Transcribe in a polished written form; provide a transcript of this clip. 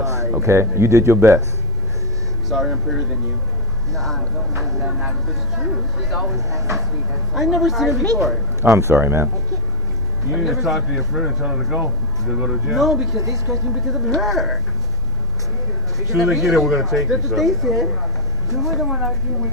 Okay? You did your best. Sorry, I'm prettier than you. No, don't believe that. Not It's true. She's always nice and sweet. That's I never seen her before. I'm sorry, man. You need to talk to your friend and tell her to go. You're gonna go to jail. No, because they scratched me because of her. As soon as they get here, we're gonna take you. That's what they said. You were the one arguing with.